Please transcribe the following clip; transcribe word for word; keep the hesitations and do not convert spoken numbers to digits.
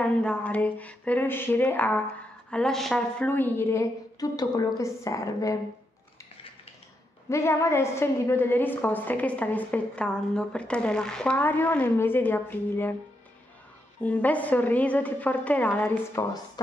Andare, per riuscire a, a lasciar fluire tutto quello che serve. Vediamo adesso il libro delle risposte che stavi aspettando per te dell'Acquario nel mese di aprile. Un bel sorriso ti porterà la risposta.